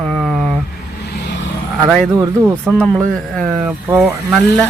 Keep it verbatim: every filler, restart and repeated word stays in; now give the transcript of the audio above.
അതായത് ഒരു ദിവസം നമ്മൾ പ്രോ നല്ല.